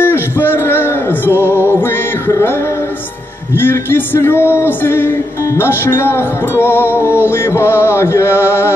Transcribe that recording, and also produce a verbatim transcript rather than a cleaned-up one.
Ж березовий хрест гіркі сльози на шлях проливає.